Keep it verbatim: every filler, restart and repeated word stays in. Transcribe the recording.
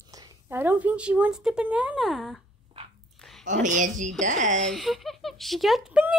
I don't think she wants the banana. Oh, yes, she does. She got the banana.